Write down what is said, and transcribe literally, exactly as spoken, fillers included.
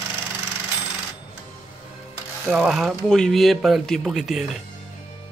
Trabaja muy bien para el tiempo que tiene.